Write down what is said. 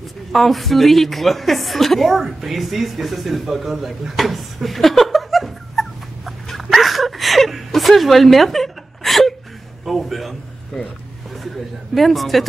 On fleek. Précise que ça, c'est le fuck de la classe. Ça, je vais le mettre. Oh, Ben. Ben, tu te fais.